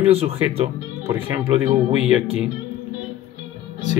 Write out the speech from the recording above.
El sujeto, por ejemplo, digo we aquí, ¿sí?